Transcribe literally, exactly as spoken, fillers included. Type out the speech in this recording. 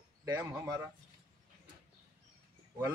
Dam हमारा।